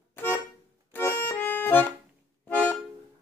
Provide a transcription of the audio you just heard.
(no speech)